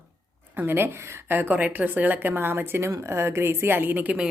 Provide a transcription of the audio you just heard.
അങ്ങനെ കുറേ ഡ്രസ്സുകളൊക്കെ മാമച്ചനും ഗ്രേസി അലീനയ്ക്ക്.